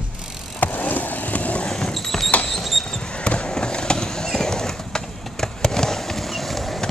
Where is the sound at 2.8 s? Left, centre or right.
Centre.